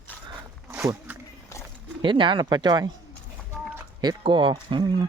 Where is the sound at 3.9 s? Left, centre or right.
Right.